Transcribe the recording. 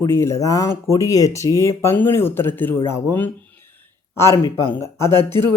குடியில் தான் கொடியேற்றி பங்குனி உத்தர திருவிழாவும் ஆரம்பிப்பாங்க. அதை.